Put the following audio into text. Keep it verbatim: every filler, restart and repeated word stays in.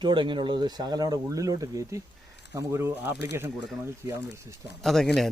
എങ്ങനെയുള്ളത് ശകലയുടെ ഉള്ളിലോട്ട് കയറ്റി നമുക്കൊരു ആപ്ലിക്കേഷൻ കൊടുക്കണമെങ്കിൽ ചെയ്യാവുന്ന ഒരു സിസ്റ്റമാണ്. അതെങ്ങനെയാണ്?